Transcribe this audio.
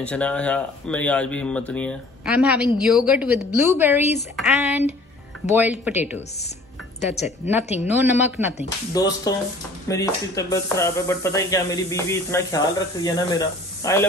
Tension है, मेरी आज भी हिम्मत नहीं है। I'm having yogurt with blueberries and boiled potatoes. That's it. Nothing. No namak, nothing. दोस्तों, मेरी इतनी तबीयत खराब है, बट पता है क्या, मेरी बीवी इतना ख्याल रख रही है ना मेरा। I love.